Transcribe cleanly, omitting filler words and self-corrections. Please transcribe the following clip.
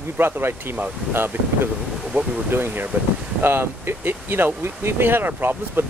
We brought the right team out because of what we were doing here. But you know, we had our problems, but